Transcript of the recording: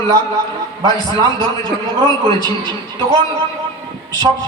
বা ইসলাম ধর্মে জন্মগ্রহণ করেছি, তখন সব।